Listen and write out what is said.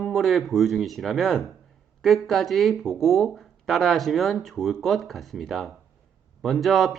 현물을 보유 중이시라면 끝까지 보고 따라하시면 좋을 것 같습니다. 먼저.